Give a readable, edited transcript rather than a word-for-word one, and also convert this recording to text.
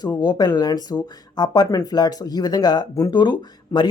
Open lands, apartment flats ఈ విధంగా గుంటూరు మరియు.